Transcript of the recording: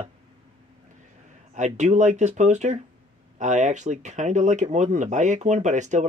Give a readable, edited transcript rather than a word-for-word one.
I do like this poster. I actually kind of like it more than the Bayek one, but I still would